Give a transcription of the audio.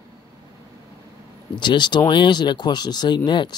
Just don't answer that question. Say next.